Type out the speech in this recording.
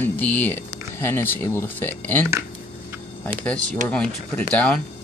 The pen is able to fit in like this. You are going to put it down.